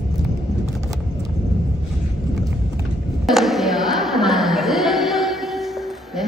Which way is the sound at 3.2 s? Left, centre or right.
Centre.